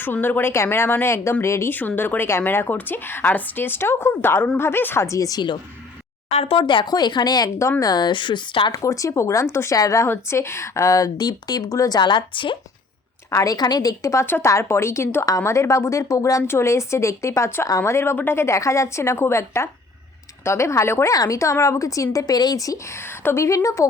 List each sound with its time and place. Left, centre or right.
0.0 s a woman's voice: left
5.0 s speech: left
6.6 s speech: left
8.7 s speech: left
11.9 s a woman's voice: left
13.3 s speech: left